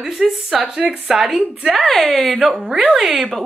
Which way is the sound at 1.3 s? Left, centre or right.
Centre.